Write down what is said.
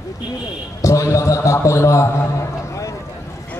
ᱛᱷᱨᱳᱭᱤᱱ ᱵᱟᱠᱷᱨᱟ ᱠᱟᱯ ᱠᱚ ᱧᱟᱢᱟ।